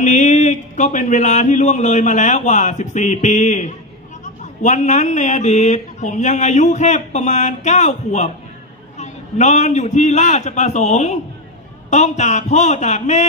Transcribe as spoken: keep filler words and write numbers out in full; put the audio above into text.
นี้ก็เป็นเวลาที่ล่วงเลยมาแล้วกว่า สิบสี่ ปี วันนั้นในอดีตผมยังอายุแค่ประมาณ เก้า ขวบ นอนอยู่ที่ราชประสงค์ ต้องจากพ่อจากแม่